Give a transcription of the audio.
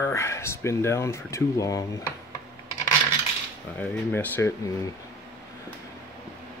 It's been down for too long. I miss it, and